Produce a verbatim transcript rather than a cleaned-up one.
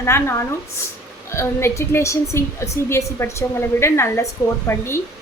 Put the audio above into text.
ஆனால் நானும் matriculation C CBSE படித்தவங்கள விட நல்லா ஸ்கோர் பண்ணி.